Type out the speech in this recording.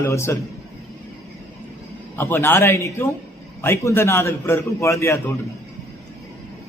வருஷம் இருக்கு. அப்போ நாராயணிக்கும் வைகுந்தநாத விப்ரருக்கும் குழந்தையா தோன்றினார்.